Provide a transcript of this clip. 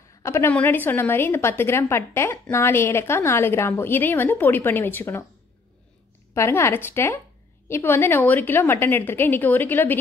அப்புறம் நான் முன்னாடி சொன்ன மாதிரி இந்த 10 கிராம் பட்டை, 4 ஏலக்காய், 4 கிராம்பு இதையும் வந்து பொடி பண்ணி வச்சுக்கணும். பாருங்கள், அரைச்சிட்டேன். இப்போ வந்து நான் 1 கிலோ மட்டன் எடுத்திருக்கேன். இன்றைக்கி 1 கிலோ.